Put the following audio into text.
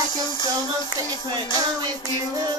I can feel my face when I'm with you.